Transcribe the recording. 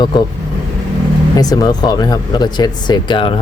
ประกบ ให้เสมอขอบนะครับ แล้วก็เช็ดเศษกาวนะครับ